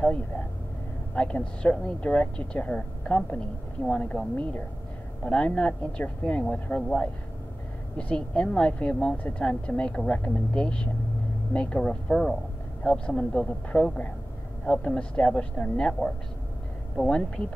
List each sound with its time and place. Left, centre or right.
1.1 s speech: centre